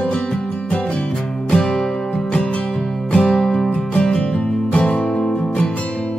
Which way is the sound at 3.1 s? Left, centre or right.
Left.